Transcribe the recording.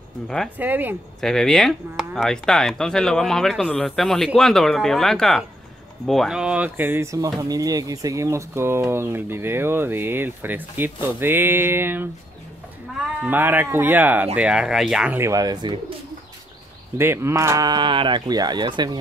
¿Va? ¿Se ve bien? ¿Se ve bien? Ah. Ahí está. Entonces lo vamos a ver cuando lo estemos licuando, ¿verdad, tía Blanca? Sí. Bueno, queridísima familia, aquí seguimos con el video del fresquito de maracuyá, de Arrayán le iba a decir. De maracuyá. Ya se